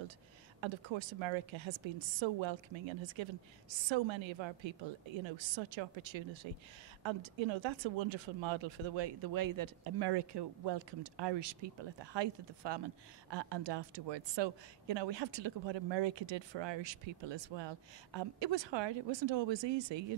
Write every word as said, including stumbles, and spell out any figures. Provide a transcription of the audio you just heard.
And of course, America has been so welcoming and has given so many of our people, you know, such opportunity. And, you know, that's a wonderful model for the way, the way that America welcomed Irish people at the height of the famine uh, and afterwards. So, you know, we have to look at what America did for Irish people as well. Um, it was hard. It wasn't always easy. You